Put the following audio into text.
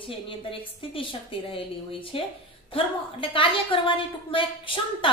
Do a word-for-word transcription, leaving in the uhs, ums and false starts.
છે, એની અંદર એક સ્થિતિ શક્તિ રહેલી હોય છે. થર્મો એટલે કાર્ય કરવાની ટૂંકમાં એક ક્ષમતા.